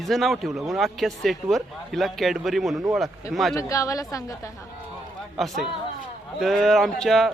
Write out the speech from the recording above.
हिचं नाव ठेवलं म्हणून अख्ख्या सेटवर हिला कॅडबरी म्हणून ओळखतात माझ्या गावाला सांगत आहे. असे. तर आमच्या.